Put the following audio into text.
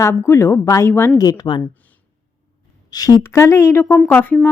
কাপগুলো by one get one. শীতকালে এরকম কফি।